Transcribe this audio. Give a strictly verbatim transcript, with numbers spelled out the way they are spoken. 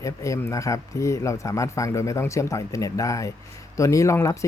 FM นะครับ ที่เราสามารถฟังโดยไม่ต้องเชื่อมต่ออินเทอร์เน็ตได้ ตัวนี้รองรับ